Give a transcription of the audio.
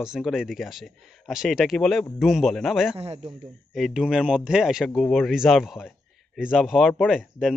Processing করে এদিকে আসে। আসে এটা কি বলে, ডুম বলে না ভাইয়া? হ্যাঁ হ্যাঁ, ডুম ডুম। এই ডুমের মধ্যে আইসা গোবর রিজার্ভ হয়। রিজার্ভ হওয়ার পরে দেন।